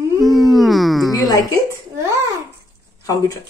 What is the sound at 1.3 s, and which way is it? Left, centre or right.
Speech, centre.